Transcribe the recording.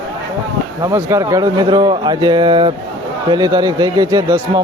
નમસ્કાર ખેડૂત મિત્રો, આજે પહેલી તારીખ થઈ ગઈ છે 10મા.